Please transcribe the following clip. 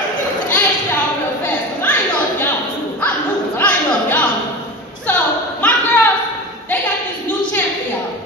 I need to ask y'all real fast, because I ain't know if y'all knew. I knew, but I ain't know if y'all knew. So, my girls, they got this new chant for y'all.